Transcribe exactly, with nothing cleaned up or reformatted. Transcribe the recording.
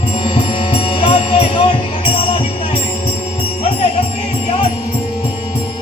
फुलांचे लोट गगनाला भिडताय, म्हणजे नक्कीच याच.